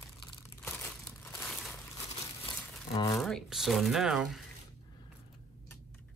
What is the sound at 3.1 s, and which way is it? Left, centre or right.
Speech, centre.